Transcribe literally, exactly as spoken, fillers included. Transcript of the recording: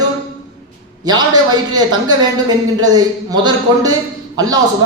யாருடைய வயிற்றிலே தங்க வேண்டும் என்கின்றதை முதற்கொண்டு அல்லாஹ்.